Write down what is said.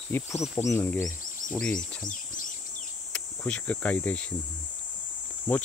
이 풀을 뽑는 게 우리 참 90 가까이 되신.